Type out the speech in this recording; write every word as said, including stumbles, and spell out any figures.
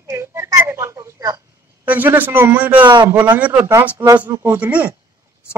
ଫେର୍ କାଁଜେ କଲ୍ କରୁଛ? ଆକ୍ଚୁଆଲି ଶୁଣ, ମୁଇଁ ଏଇଟା ବଲାଙ୍ଗୀରର ଡାନ୍ସ କ୍ଲାସରୁ କହୁଥିଲି।